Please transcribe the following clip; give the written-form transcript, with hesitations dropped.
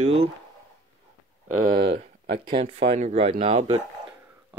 I can't find it right now, but.